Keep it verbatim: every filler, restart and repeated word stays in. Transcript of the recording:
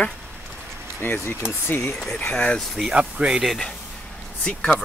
As you can see, it has the upgraded seat cover.